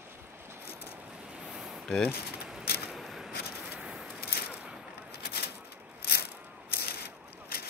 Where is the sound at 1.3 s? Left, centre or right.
Centre.